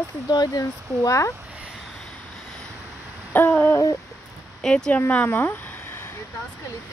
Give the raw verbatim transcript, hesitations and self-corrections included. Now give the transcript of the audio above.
Си дойдем с кола. А, ето я мама.